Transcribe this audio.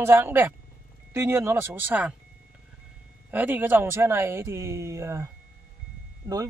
Dáng cũng đẹp, tuy nhiên nó là số sàn. Thế thì cái dòng xe này thì đối.